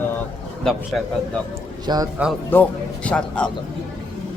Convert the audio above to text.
Doc, shout out, Doc. Shout out, Doc. Shout out.